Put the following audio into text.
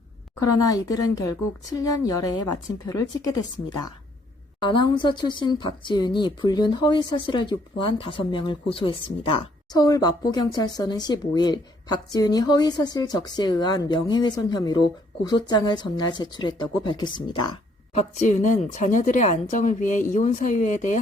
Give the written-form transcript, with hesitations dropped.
그러나 이들은 결국 7년 열애의 마침표를 찍게 됐습니다. 아나운서 출신 박지윤이 불륜 허위 사실을 유포한 5명을 고소했습니다. 서울 마포경찰서는 15일 박지윤이 허위 사실 적시에 의한 명예훼손 혐의로 고소장을 전날 제출했다고 밝혔습니다. 박지윤은 자녀들의 안정을 위해 이혼 사유에 대해